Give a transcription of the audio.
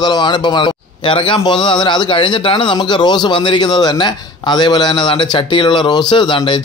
ഇപ്പം ഇറക്കാൻ പോകുന്നത്. അതിന് അത് കഴിഞ്ഞിട്ടാണ് നമുക്ക് റോസ് വന്നിരിക്കുന്നത് തന്നെ. അതേപോലെ തന്നെ ദാണ്ട് ചട്ടിയിലുള്ള റോസ്, ദാണ്ട്.